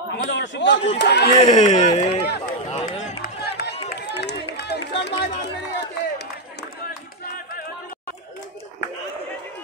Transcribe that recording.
আমাদের অসুবিধা হচ্ছে।